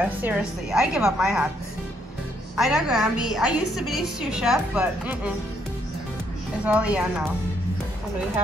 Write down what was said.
Seriously, I give up my hat. I'm not gonna be, I used to be the sous chef, but it's all Ian now. And we have